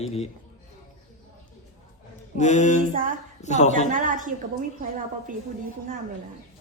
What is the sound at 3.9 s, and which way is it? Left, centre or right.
Speech, right.